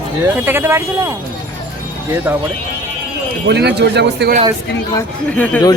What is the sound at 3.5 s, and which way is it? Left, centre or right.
Speech, right.